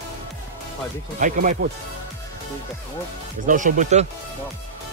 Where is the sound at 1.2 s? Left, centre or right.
Right.